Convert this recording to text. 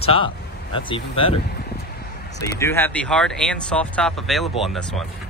Top, that's even better. So you do have the hard and soft top available on this one.